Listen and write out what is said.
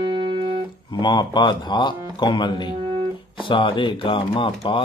मा पा धा कोमल नी, सा रे गा मा पा।